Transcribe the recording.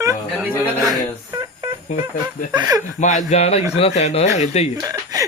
Maill zana kissú na, sai no, ete.